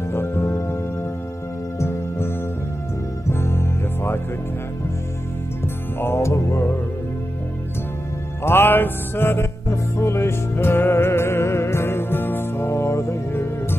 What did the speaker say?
If I could catch all the words I've said in foolish haste o'er the years.